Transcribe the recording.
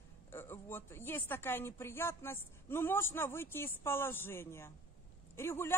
Вот. Есть такая неприятность, но можно выйти из положения. Регулярно.